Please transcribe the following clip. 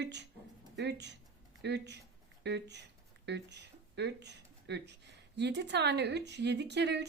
3, 3, 3, 3, 3, 3, 3. 7 tane 3, 7 kere 3.